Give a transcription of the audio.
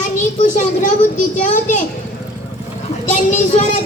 आणि कुशाग्र बुद्धीचे होते. त्यांनी स्वराज्य.